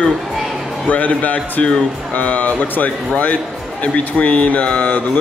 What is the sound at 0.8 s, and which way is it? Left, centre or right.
Speech, left.